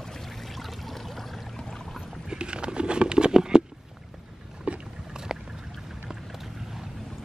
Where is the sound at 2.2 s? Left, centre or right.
Right.